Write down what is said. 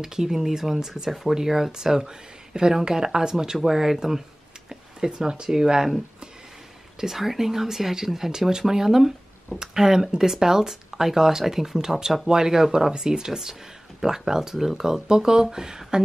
Keeping these ones because they're €40, so if I don't get as much of wear out of them, it's not too disheartening. Obviously I didn't spend too much money on them. This belt I got, I think, from Topshop a while ago, but obviously it's just black belt with a little gold buckle. And